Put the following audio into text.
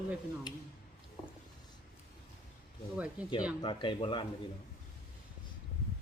เลยพี่น้อง เอาไว้กิน เจียว เที่ยง ตาไก่โบราณนะพี่น้อง